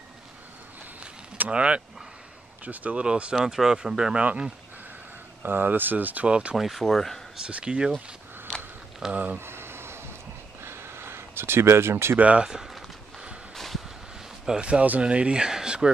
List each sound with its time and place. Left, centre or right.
1.4 s speech: right
3.3 s speech: centre
5.4 s speech: right
6.2 s speech: right
6.5 s speech: centre
7.6 s speech: centre
9.1 s speech: right
9.4 s a sound: right
12.2 s speech: right
12.4 s speech: centre
14.4 s speech: centre
14.7 s speech: right